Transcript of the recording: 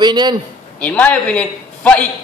Opinion? In my opinion, Faiq.